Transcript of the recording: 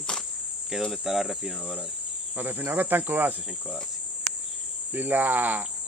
Que es donde está la refinadora. La refinadora está en Codazzi. En Codazzi. Y la